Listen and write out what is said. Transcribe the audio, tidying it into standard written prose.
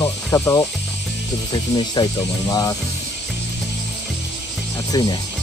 の仕方をちょっと説明したいと思います。暑いね。